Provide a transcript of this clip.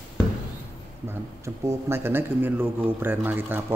បាទចំពោះផ្នែកខាងនេះគឺមាន logo brand Makita។